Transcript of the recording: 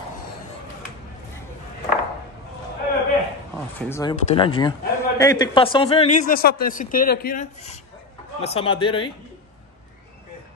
Ó, fez aí o telhadinho. Ei, tem que passar um verniz nesse telha aqui, né? Nessa madeira aí.